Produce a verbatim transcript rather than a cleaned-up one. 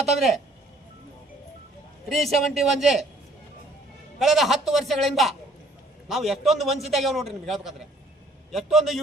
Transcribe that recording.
ಅಂತಂದ್ರೆ three seventy one J ಕಳೆದ ಹತ್ತು ವರ್ಷಗಳಿಂದ ನಾವು ಎಷ್ಟೊಂದು ವಂಚಿತ ಆಗ್ಯಾವ ನೋಡ್ರಿ. ನಿಮ್ಗೆ ಹೇಳ್ಬೇಕಂದ್ರೆ ಎಷ್ಟೊಂದು.